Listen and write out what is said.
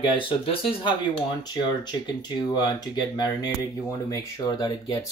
Guys, so this is how you want your chicken to get marinated. You want to make sure that it gets